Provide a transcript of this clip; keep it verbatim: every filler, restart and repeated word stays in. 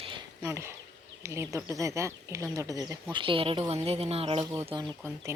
ನೋಡಿ, ಇಲ್ಲಿ ದೊಡ್ಡದಿದೆ, ಇಲ್ಲೊಂದು ದೊಡ್ಡದಿದೆ. ಮೋಸ್ಟ್ಲಿ ಎರಡು ಒಂದೇ ದಿನ ಅರಳಬಹುದು ಅನ್ಕೊತೀನಿ.